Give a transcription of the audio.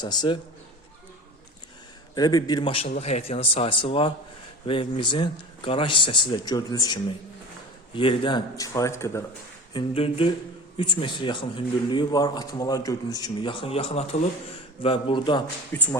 Hissəsi. Belə bir maşınlıq həyətyanı sahəsi var və evimizin qaraj hissəsi də gördüyünüz kimi yerdən kifayət qədər hündürdür. 3 metrə yaxın hündürlüyü var. Atmalar gördüyünüz kimi yaxın-yaxın atılıb və burada 3.